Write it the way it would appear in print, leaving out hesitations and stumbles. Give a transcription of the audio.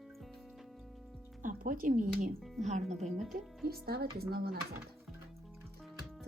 А потім її гарно вимити і вставити знову назад.